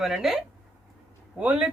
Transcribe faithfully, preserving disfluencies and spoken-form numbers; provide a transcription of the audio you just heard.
అండి. ఓన్లీ.